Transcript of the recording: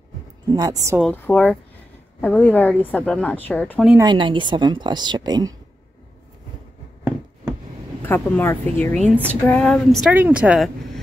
And that's sold for, I believe I already said, but I'm not sure, $29.97 plus shipping. A couple more figurines to grab. I'm starting to